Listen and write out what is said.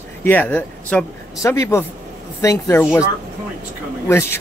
Yeah, so some people think there was sharp points coming with.